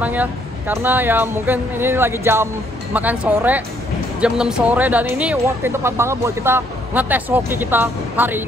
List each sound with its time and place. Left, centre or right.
0.0 s speech: centre